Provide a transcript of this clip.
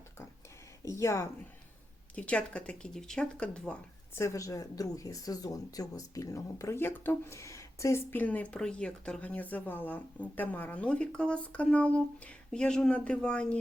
Я, дівчатка такі дівчатка 2. Це вже другий сезон цього спільного проєкту. Цей спільний проєкт організувала Тамара Новікова з каналу "В'яжу на дивані".